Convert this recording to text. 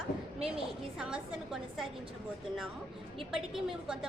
మేము ఈ సమస్యను కొనసాగించబోతున్నాము. ఇప్పటికీ మేము కొంత.